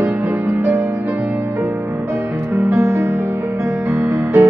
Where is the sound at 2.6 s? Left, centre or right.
Right.